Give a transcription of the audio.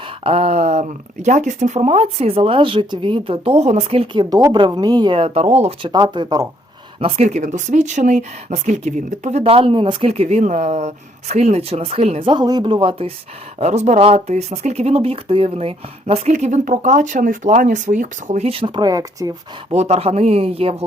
Якість інформації залежить від того, наскільки добре вміє таролог читати таро. Наскільки він досвідчений, наскільки він відповідальний, наскільки він схильний чи не схильний заглиблюватись, розбиратись, наскільки він об'єктивний, наскільки він прокачаний в плані своїх психологічних проєктів, бо таргани є в